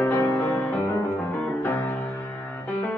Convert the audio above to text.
(no speech)